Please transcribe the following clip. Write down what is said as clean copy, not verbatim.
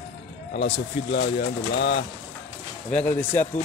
Olha lá o seu filho lá olhando lá. Eu venho agradecer a todos.